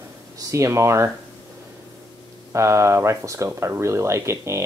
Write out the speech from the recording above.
CMR rifle scope. I really like it, and